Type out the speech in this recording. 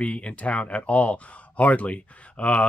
Be in town at all, hardly.